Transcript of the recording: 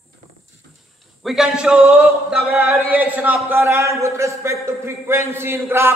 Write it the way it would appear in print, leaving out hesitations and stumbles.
We can show the variation of current with respect to frequency in graph.